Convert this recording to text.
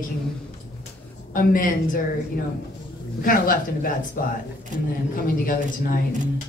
Making amends or, we kind of left in a bad spot, and then coming together tonight and.